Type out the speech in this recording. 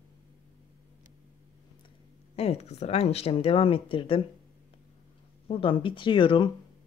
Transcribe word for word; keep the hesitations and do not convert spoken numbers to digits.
Evet kızlar, aynı işlemi devam ettirdim. Buradan bitiriyorum.